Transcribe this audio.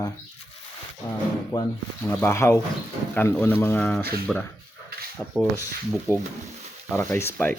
Kwan, mga bahaw, kanon na mga sobra. Tapos bukog para kay Spike.